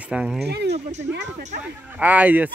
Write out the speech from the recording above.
Están, miren. Tienen oportunidad de. Ay, Dios.